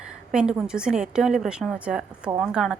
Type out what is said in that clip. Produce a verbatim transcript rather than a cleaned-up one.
അപ്പോൾ എന്റെ കുഞ്ചൂസിന്റെ ഏറ്റവും വലിയ പ്രശ്നം എന്ന് വെച്ചാൽ ഫോൺ കാണ.